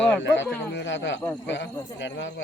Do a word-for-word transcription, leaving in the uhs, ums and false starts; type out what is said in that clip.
बस, बस, बस।